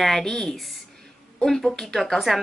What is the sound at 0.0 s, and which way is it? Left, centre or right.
Speech, centre.